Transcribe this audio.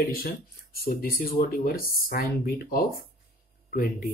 Addition. So this is what your sign bit of 20.